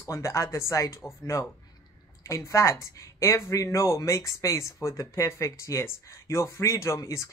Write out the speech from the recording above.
On the other side of no. In fact, every no makes space for the perfect yes. Your freedom is.